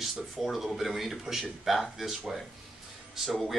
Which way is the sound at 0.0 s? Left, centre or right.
Centre.